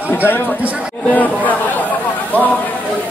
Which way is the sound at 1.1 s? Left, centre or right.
Left.